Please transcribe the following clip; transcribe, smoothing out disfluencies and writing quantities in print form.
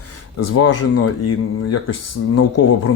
Зважено і якось науково.